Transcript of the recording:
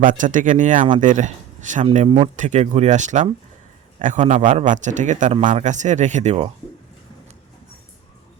বাচ্চাটিকে নিয়ে আমাদের সামনে মোড় থেকে ঘুরে আসলাম। এখন আবার বাচ্চাটিকে তার মার কাছে রেখে দেব।